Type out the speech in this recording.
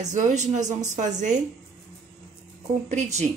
Mas hoje nós vamos fazer compridinho.